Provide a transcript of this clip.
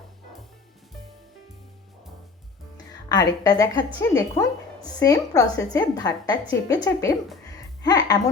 আরেকটা দেখাচ্ছি, দেখুন সেম প্রসেসের ধারটা চেপে চেপে, হ্যাঁ এমন।